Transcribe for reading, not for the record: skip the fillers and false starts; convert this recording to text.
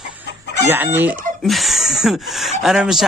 يعني أنا مش.